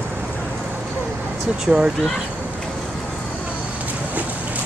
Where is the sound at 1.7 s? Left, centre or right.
Centre.